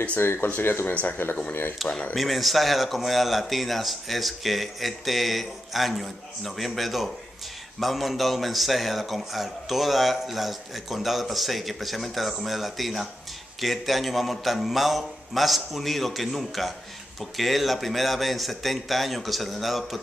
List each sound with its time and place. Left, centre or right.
0.2 s speech: left
1.8 s a man's voice: centre